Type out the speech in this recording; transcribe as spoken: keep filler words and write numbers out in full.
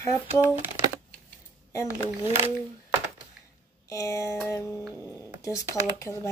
Purple and blue and this color because my